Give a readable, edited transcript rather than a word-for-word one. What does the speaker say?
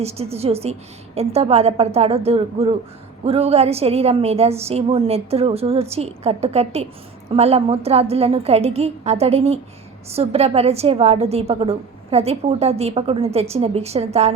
స్థితి చూసి ఎంతో బాధపడతాడు గురువు. గురువుగారి శరీరం మీద చీము నెత్తురు తుడిచి కట్టుకట్టి మల మూత్రాదులను కడిగి అతడిని శుభ్రపరిచేవాడు దీపకుడు. ప్రతిపూట దీపకుడిని తెచ్చిన భిక్షను తానే.